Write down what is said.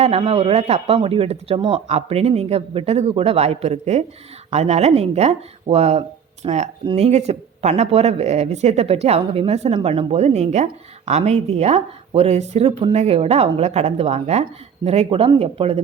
நம்ம ஒருவேளை தப்பாக முடிவு எடுத்துட்டோமோ அப்படின்னு நீங்கள் விட்டதுக்கு கூட வாய்ப்பு இருக்குது. அதனால் நீங்கள் பண்ண போகிற விஷயத்தை பற்றி அவங்க விமர்சனம் பண்ணும்போது நீங்கள் அமைதியாக ஒரு சிறு புன்னகையோடு அவங்கள கடந்து வாங்க. நிறைகுடம் எப்பொழுதும்.